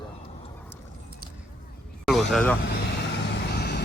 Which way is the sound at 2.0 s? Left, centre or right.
Centre.